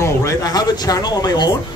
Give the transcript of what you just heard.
Right? I have a channel on my own.